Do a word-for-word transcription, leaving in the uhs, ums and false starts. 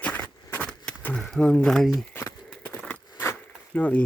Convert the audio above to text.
Oddali. No i.